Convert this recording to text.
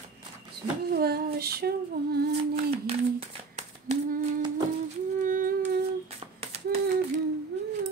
Shua.